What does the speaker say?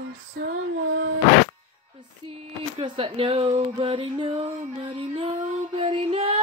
Someone with secrets that nobody, nobody, nobody knows.